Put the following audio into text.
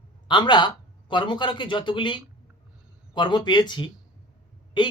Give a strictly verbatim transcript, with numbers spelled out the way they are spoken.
আমরা কর্মকারকে যতগুলি কর্ম পেয়েছি, এই।